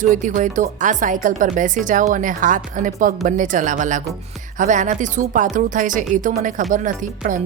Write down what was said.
જોઈતી હોય તો આ સાયકલ પર બેસી જાઓ અને હાથ અને પગ બંને ચલાવવા લાગો. હવે આનાથી શું પાતળું થાય છે એ તો મને ખબર નથી, પણ.